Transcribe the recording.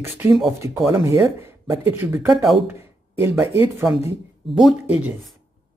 Extreme of the column here, but it should be cut out L by 8 from the both edges.